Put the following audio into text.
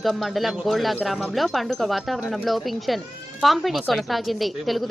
మండలం గోళ్ల గ్రామంలో పండుగ వాతావరణంలో పింఛన్ పంపిణీ కొనసాగింది.